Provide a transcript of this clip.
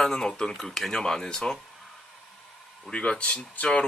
어떤 그 개념 안에서 우리가 진짜로.